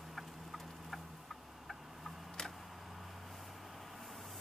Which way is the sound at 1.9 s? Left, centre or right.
Centre.